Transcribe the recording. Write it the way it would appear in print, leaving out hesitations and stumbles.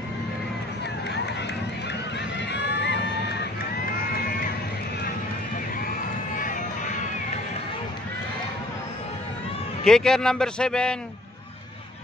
Kicker number 7.